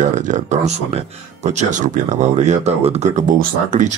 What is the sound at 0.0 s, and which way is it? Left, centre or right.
Speech, right.